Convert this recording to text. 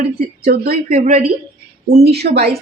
14ই ফেব্রুয়ারি 1922।